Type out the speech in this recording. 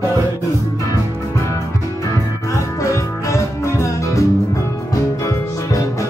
I do. I pray every night. She